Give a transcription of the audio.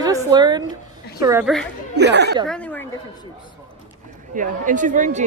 Just learned forever. Yeah. Currently wearing different shoes. Yeah, and she's wearing jeans.